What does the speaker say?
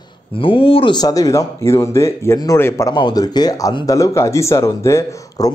100% இது வந்து என்னுடைய படமாக வந்திருக்கு. அந்த அளவுக்கு அஜித் சார் வந்து ரொம்ப